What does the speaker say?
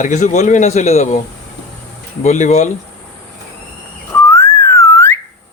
আর কিছু বলবি না চলে যাব? বললি বল।